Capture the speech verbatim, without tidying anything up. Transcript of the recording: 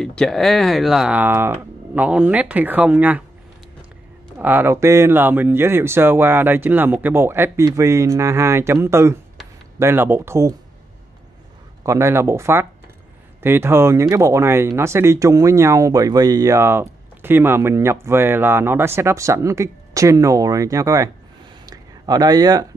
Trễ hay là nó nét hay không nha. À, đầu tiên là mình giới thiệu sơ qua, đây chính là một cái bộ ép pê vê hai chấm bốn. Đây là bộ thu, còn đây là bộ phát. Thì thường những cái bộ này nó sẽ đi chung với nhau, bởi vì uh, khi mà mình nhập về là nó đã set up sẵn cái channel rồi nha các bạn. Ở đây á.